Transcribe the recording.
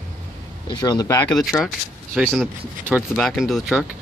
If you're on the back of the truck, facing towards the back end of the truck.